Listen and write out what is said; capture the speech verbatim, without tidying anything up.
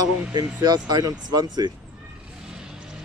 In Vers einundzwanzig.